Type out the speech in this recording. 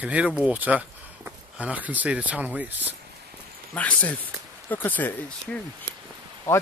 Can hear the water and I can see the tunnel. It's massive. Look at it, it's huge. I